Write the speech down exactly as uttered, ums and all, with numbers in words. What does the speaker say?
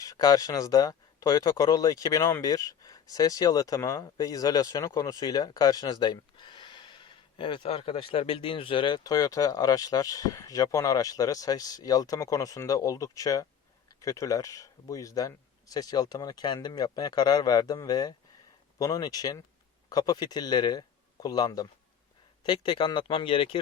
Karşınızda Toyota Corolla iki bin on bir ses yalıtımı ve izolasyonu konusuyla karşınızdayım. Evet arkadaşlar, bildiğiniz üzere Toyota araçlar, Japon araçları ses yalıtımı konusunda oldukça kötüler. Bu yüzden ses yalıtımını kendim yapmaya karar verdim ve bunun için kapı fitilleri kullandım. Tek tek anlatmam gerekir.